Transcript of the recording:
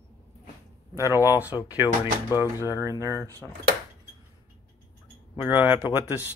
That'll also kill any bugs that are in there. So we're gonna have to let this